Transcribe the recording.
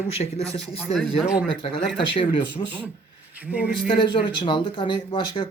Bu şekilde sesi istediğiniz yere 10 metre kadar taşıyabiliyorsunuz. Bunu biz televizyon için aldık. Hani başka